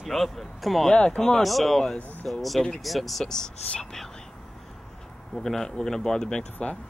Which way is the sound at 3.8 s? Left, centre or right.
Centre.